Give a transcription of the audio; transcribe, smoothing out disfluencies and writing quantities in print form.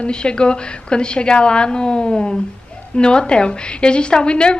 Quando chegar lá no hotel. E a gente tá muito nervoso.